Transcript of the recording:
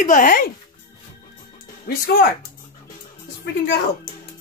But hey, we scored. Let's freaking go.